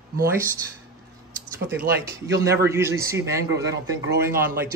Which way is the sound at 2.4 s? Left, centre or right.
Centre.